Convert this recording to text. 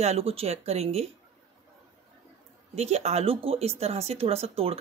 आलू को चेक करेंगे। देखिए आलू को इस तरह से थोड़ा सा तोड़।